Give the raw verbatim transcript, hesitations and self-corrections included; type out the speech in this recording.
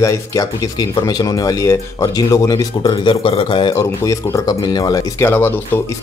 Guys क्या कुछ इसकी इन्फॉर्मेशन होने वाली है और जिन लोगों ने भी स्कूटर रिजर्व कर रखा है और उनको ये स्कूटर कब मिलने वाला है। इसके अलावा दोस्तों इस।